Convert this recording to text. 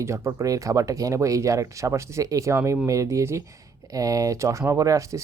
ঝটপট করে এর খাবারটা খেয়ে নেবো। এই যে আর একটা সাপ আসতেছে, একেও আমি মেরে দিয়েছি। চশমা পরে আসতেছে।